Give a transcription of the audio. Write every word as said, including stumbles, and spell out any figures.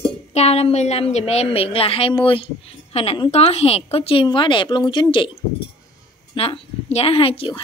Cao năm mươi lăm dùm em, miệng là hai mươi. Hình ảnh có hạt có chim quá đẹp luôn cô chú anh chị. Đó, giá hai triệu.